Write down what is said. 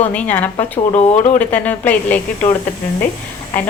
തോന്നി. ഞാനപ്പോൾ ചൂടോടുകൂടി തന്നെ പ്ലേറ്റിലേക്ക് ഇട്ട് കൊടുത്തിട്ടുണ്ട്. അതിന്റെ.